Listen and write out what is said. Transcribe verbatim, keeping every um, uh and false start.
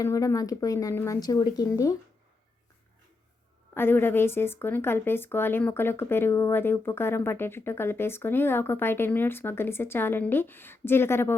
కూడా మగ్గిపోయిందండి, మంచిగా ఉడికింది. అది కూడా వేసేసుకొని కలిపేసుకోవాలి. ముక్కలకు పెరుగు అది ఉప్పు కారం పట్టేటట్టు కలిపేసుకొని ఒక five ten minutes మగ్గనిస్తే చాలండి. జీలకర్ర.